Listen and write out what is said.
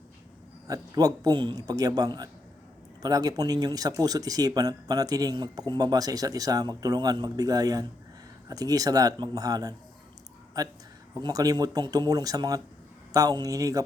At huwag pong ipagyabang at palagi po ninyong isapuso't isipan at panatiling magpakumbaba sa isa't isa, magtulungan, magbigayan, at higit sa lahat magmahalan. At huwag makalimot pong tumulong sa mga taong hiniga.